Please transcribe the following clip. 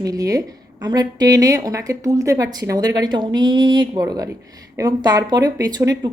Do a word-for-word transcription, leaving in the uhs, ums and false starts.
মিলিয়ে আমরা টেনে ওনাকে তুলতে পারছি না। ওদের গাড়িটা অনেক বড় গাড়ি, এবং তারপরেও পেছনে।